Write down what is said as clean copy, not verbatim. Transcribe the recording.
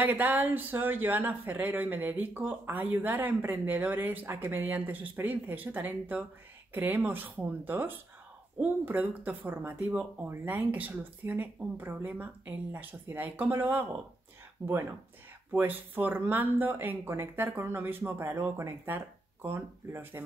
Hola, ¿qué tal? Soy Joana Ferrero y me dedico a ayudar a emprendedores a que mediante su experiencia y su talento creemos juntos un producto formativo online que solucione un problema en la sociedad. ¿Y cómo lo hago? Bueno, pues formando en conectar con uno mismo para luego conectar con los demás.